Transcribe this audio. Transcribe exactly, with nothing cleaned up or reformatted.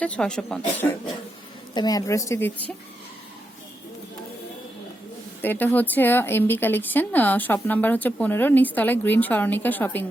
ছয়শো পঞ্চাশ টাকা করে। তো আমি অ্যাড্রেসটি দিচ্ছি। তো এটা হচ্ছে MB collection, shop number হচ্ছে পনেরো, নিচতলায় গ্রিন স্মরণিকা শপিং।